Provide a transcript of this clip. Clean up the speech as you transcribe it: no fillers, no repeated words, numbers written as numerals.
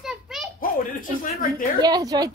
Oh, did it just land right there? Yeah, it's right.